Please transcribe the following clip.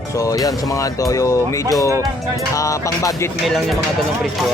So yan sa mga to, yung medyo pang budget meal lang yung mga ganong presyo.